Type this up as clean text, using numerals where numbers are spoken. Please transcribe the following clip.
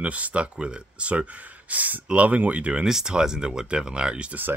Have stuck with it. So loving what you do, and this ties into what Devon Larratt used to say.